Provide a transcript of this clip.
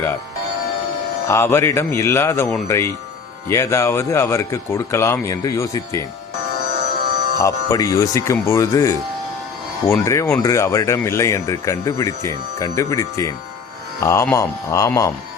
அவரிடம் இல்லாத ஒன்றை ஏதாவது அவருக்கு கொடுக்கலாம் என்று யோசித்தேன். அப்படி யோசிக்கும் பொழுது ஒன்றே ஒன்று அவரிடம் இல்லை என்று கண்டுபிடித்தேன். ஆமாம், ஆமாம்.